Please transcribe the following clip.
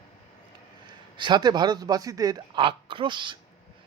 সাথে ভারতবাসীদের আক্রোশ।